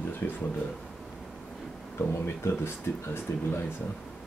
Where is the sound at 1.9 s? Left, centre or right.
Left.